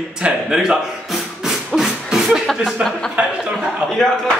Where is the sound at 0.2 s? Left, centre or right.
Centre.